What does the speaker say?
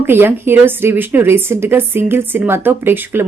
Young hero Shri Vishnu recent గా single సినిమాతో ప్రేక్షకుల